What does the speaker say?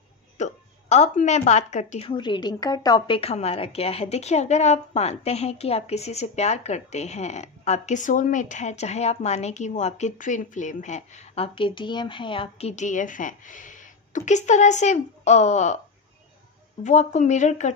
तो अब मैं बात करती हूँ रीडिंग का टॉपिक हमारा क्या है। देखिए, अगर आप मानते हैं कि आप किसी से प्यार करते हैं, आपके सोलमेट है, चाहे आप माने कि वो आपके ट्विन फ्लेम है, आपके डीएम है, आपकी डीएफ है, तो किस तरह से वो आपको मिरर।